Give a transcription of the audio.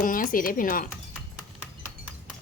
งจั่งซี้เด้พี่น้อง